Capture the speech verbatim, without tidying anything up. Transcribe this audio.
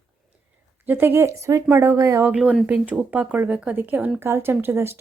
ಜೊತೆಗೆ ಸ್ವೀಟ್ ಮಾಡುವಾಗ ಯಾವಾಗಲೂ ಒಂದು ಪಿಂಚ್ ಉಪ್ಪು ಹಾಕ್ಕೊಳ್ಬೇಕು. ಅದಕ್ಕೆ ಒಂದು ಕಾಲು ಚಮಚದಷ್ಟು.